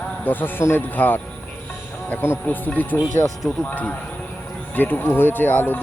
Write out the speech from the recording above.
দশাশ্বমেধ ঘাট। এখনও প্রস্তুতি চলছে, আজ চতুর্থী, যেটুকু হয়েছে আলো।